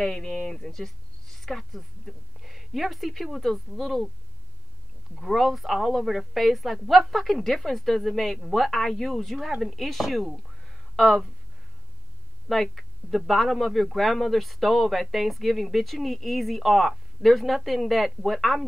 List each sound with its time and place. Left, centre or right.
0.0 s speech: centre
5.1 s a man's voice: centre
12.4 s a man's voice: centre